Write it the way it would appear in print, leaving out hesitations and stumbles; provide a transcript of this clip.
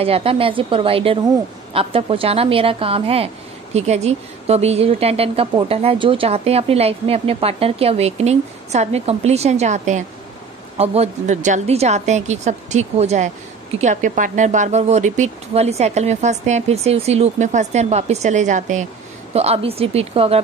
जाता है। मैं as a provider हूँ, आप तक पहुँचाना मेरा काम है, ठीक है जी। तो अभी ये जो 10-10 का पोर्टल है, जो चाहते हैं अपनी लाइफ में अपने पार्टनर की अवेकनिंग, साथ में कंप्लीशन चाहते हैं और बहुत जल्दी चाहते हैं कि सब ठीक हो जाए, क्योंकि आपके पार्टनर बार बार वो रिपीट वाली साइकिल में फंसते हैं, फिर से उसी लूप में फंसते हैं और वापस चले जाते हैं। तो अब इस रिपीट को अगर